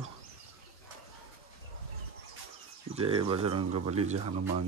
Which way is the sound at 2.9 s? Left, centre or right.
Centre.